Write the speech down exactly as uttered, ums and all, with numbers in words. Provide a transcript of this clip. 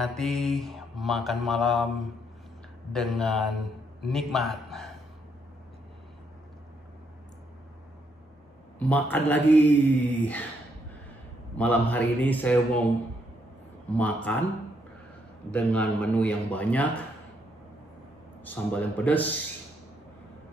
Menikmati makan malam dengan nikmat. Makan lagi. Malam hari ini saya mau makan dengan menu yang banyak, sambal yang pedas.